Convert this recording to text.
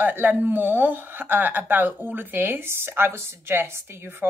learn more about all of this, I would suggest that you